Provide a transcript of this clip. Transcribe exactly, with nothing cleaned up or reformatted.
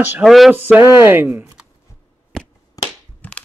Ho-Sang.